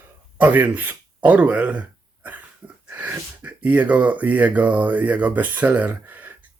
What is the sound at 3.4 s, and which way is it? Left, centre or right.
Speech, right.